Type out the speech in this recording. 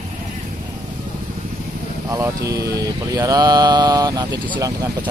Kalau dipelihara nanti disilang dengan pecah.